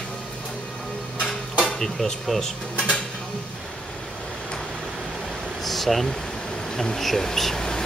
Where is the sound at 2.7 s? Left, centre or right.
Left.